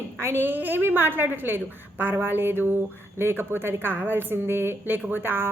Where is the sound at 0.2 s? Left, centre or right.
Right.